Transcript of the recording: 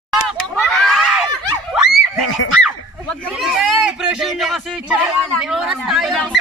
Wag na. Pressure nyo kasi. May oras tayo.